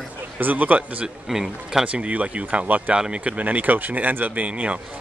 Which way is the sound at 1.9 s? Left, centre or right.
Right.